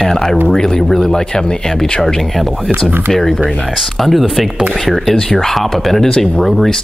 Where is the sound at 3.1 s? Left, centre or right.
Centre.